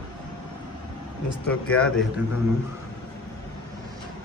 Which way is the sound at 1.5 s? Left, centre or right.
Centre.